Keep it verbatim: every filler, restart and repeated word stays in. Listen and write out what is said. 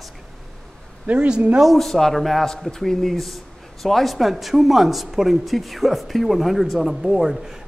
There is no solder mask between these. So I spent two months putting T Q F P one hundreds on a board.